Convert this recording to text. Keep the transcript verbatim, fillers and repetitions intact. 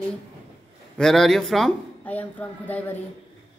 Where are you from? I am from Khudaibari.